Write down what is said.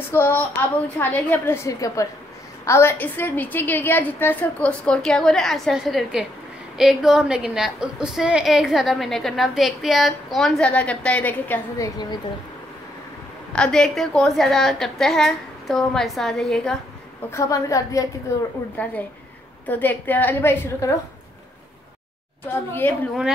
इसको अब उछालेंगे अपने सिर के ऊपर। अगर इससे नीचे गिर गया, जितना इसका स्कोर किया हुआ ना, ऐसे ऐसे करके एक दो हमने गिनना है, उससे एक ज़्यादा मैंने करना। अब देखते हैं कौन ज़्यादा करता है। देखिए कैसे देख रही मेरी तरफ। अब देखते हैं कौन ज़्यादा करता है, तो हमारे साथ रहिएगा। पंखा बंद कर दिया क्योंकि उड़ना जाए। तो देखते हैं, अली भाई शुरू करो। तो अब ये बलून है।